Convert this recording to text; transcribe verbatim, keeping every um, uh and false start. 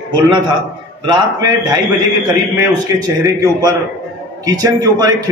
बोलना था। रात में ढाई बजे के करीब में उसके चेहरे के ऊपर, किचन के ऊपर एक।